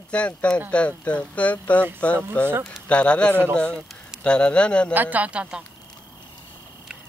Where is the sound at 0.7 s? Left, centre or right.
Centre.